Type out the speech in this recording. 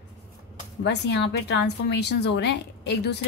बस यहाँ पे ट्रांसफॉर्मेशंस हो रहे हैं एक दूसरे।